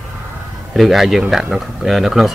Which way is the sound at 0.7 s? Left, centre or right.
Centre.